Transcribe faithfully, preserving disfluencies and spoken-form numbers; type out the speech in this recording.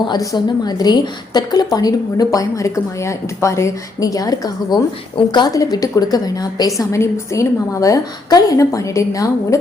அது சொன்ன மாதிரி தற்கொலை பண்ணிடுமோன்னு பயமா இருக்கு மாயா. இது பாரு, நீ யாருக்காகவும் உன் காதலை விட்டு கொடுக்க வேணாம். பேசாம நீ சீனு மாமாவை கல்யாணம் பண்ணிடு. நான் உனக்கு.